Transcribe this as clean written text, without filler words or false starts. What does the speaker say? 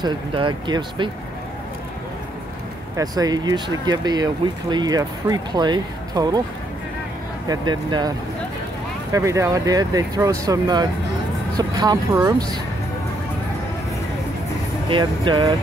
And gives me, as they usually give me a weekly Freeplay total, and then every now and then they throw some comp rooms, and